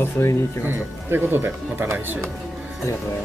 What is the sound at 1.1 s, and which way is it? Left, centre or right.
Speech, right.